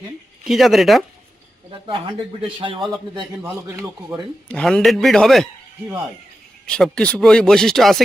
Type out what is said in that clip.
কি জাতের এটা? এটা একটা 100 বিটের সাইওয়াল, আপনি দেখেন ভালো করে লক্ষ্য করেন। 100 বিট হবে? জি ভাই। সবকিছু বৈশিষ্ট্য আছে।